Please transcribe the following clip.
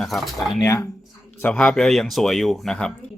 นะครับ แต่อันเนี้ย สภาพก็ยังสวยอยู่นะครับ